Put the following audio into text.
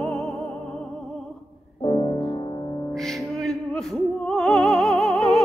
Je le vois.